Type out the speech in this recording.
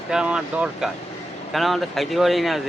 এটা আমার দরকার, কেন আমাদের খাইতে পারি না।